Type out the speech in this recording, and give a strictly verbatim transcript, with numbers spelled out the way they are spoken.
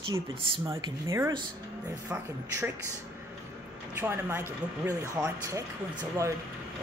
Stupid smoke and mirrors. They're fucking tricks. Trying to make it look really high tech when it's a load.